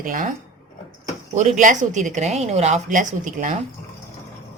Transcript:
ஒரு கிளாஸ் ஊற்றிருக்கிறேன், இன்னும் ஒரு ஹாஃப் கிளாஸ் ஊற்றிக்கலாம்.